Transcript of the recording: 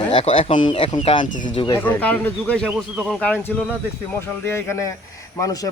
এখন এখন কারেন্ট যুগ। এখন কারেন্টের যুগ এসে পড়ছে, তখন কারেন্ট ছিল না, দেখছি মশাল দিয়ে এখানে মানুষের।